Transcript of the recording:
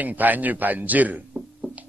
Banyu banjir.